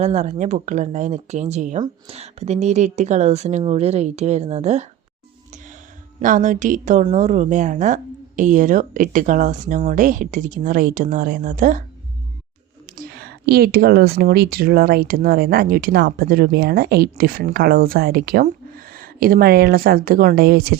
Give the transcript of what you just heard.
നിറഞ്ഞ പൂക്കളുണ്ടായി നിൽക്കുകയും ചെയ്യും. അപ്പോൾ ഇതിന്റെ ഈ 8 കളേഴ്സിനും കൂടി റേറ്റ് വരുന്നത് 490 രൂപയാണ്. ഈ ഒരു 8 കളേഴ്സിനും കൂടി ഇട്ടിരിക്കുന്ന റേറ്റ് എന്ന് പറയുന്നത്. ഈ 8 കളേഴ്സിനും കൂടി ഇട്ടിട്ടുള്ള റേറ്റ് എന്ന് പറയുന്നത് 540 രൂപയാണ്. 8 ഡിഫറെൻറ്റ് കളേഴ്സ് ആയിരിക്കും. ഇത് മഴയുള്ള സ്ഥലത്ത് കൊണ്ടുപോയി വെച്ചിട്ട്.